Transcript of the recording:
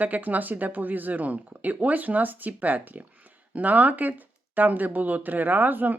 Так як в нас іде по візерунку. І ось у нас ці петлі. Накид, там, де було три разом.